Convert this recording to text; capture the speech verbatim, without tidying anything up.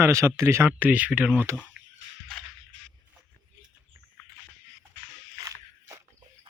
সাড়ে সাতত্রিশ আটত্রিশ ফিটের মতো।